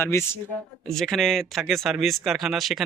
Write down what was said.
Service যেখানে থাকে service কারখানা সেখানে।